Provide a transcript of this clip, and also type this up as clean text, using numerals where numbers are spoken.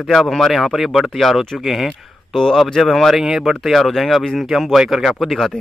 अब हमारे यहाँ पर ये बर्ड तैयार हो चुके हैं। तो अब जब हमारे ये बर्ड तैयार हो जाएंगे, अब इनके हम बुआई करके आपको दिखाते हैं।